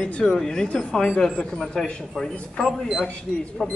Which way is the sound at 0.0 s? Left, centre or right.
Centre.